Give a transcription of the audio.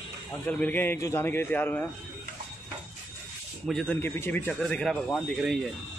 Uncle मिल गए एक जो जाने के लिए तैयार हुए हैं। मुझे तो इनके पीछे भी चक्र दिख रहा है, भगवान दिख रही है।